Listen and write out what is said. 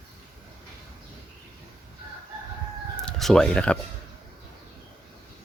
สวยนะครับ